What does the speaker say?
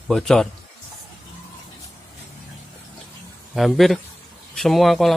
Bocor. Hampir semua kolam.